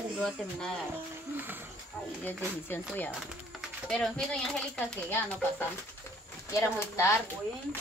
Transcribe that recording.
Yo voy a terminar. Ay, es decisión suya, ¿va? Pero en fin, doña Angélica, que ya no pasamos. Y era muy tarde.